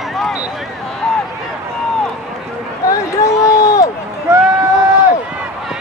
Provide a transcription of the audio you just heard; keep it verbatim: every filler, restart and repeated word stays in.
Hey, yellow! Red!